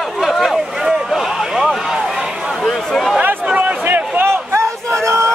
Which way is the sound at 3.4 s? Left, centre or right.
Right.